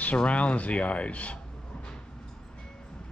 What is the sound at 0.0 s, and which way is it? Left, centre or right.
Speech, left.